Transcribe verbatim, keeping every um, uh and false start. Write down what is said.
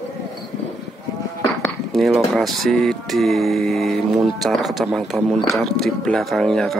Ini lokasi di Muncar, Kecamatan Muncar, di belakangnya.